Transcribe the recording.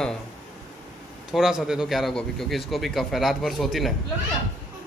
थोड़ा सा दे दो क्यारा को भी, क्योंकि इसको भी कफ है, रात भर सोती नहीं।